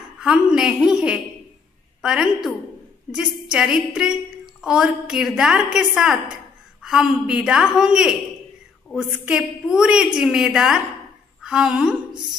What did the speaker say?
हम नहीं है, परंतु जिस चरित्र और किरदार के साथ हम विदा होंगे उसके पूरे जिम्मेदार हम।